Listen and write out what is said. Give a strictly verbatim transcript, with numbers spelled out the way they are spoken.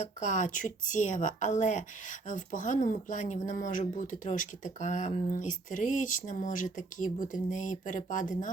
Така чуттєва, але в поганому плані вона може бути трошки така істерична, може такі бути в неї перепади.